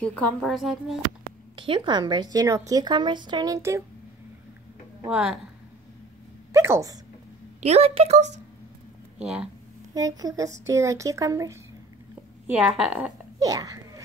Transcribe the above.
Cucumbers, I meant. Cucumbers? Do you know what cucumbers turn into? What? Pickles. Do you like pickles? Yeah. You like pickles? Do you like cucumbers? Yeah. Yeah.